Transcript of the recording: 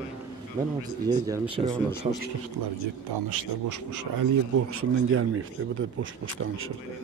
Mən o yer gəlmişkən Ona tapşırıbdılar, get danış da boş-boş. Əliyev qorxusundan gəlməyibdi, bu da boş-boş danışır.